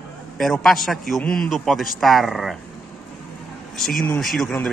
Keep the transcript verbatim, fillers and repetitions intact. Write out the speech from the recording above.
Pero pasa que o mundo pode estar seguindo un xiro que non debe.